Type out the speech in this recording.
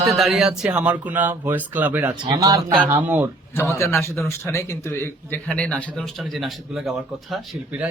দাঁড়িয়ে আছে হামারকোনা ভয়েস ক্লাবের আজকে চমৎকার নাশিদ অনুষ্ঠানে, কিন্তু যেখানে নাশিদ অনুষ্ঠানে যে নাশিদগুলো গাওয়ার কথা শিল্পীরা।